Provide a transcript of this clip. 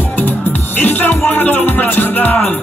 I ntlangu wa Matsonga Machangana.